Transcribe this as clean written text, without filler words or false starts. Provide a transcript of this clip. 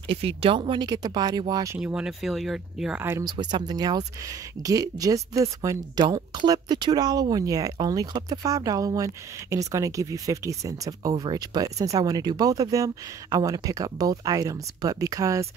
If you don't want to get the body wash and you want to fill your items with something else, get just this one. Don't clip the $2 one yet. Only clip the $5 one, and it's going to give you 50 cents of overage. But since I want to do both of them, I want to pick up both items. But because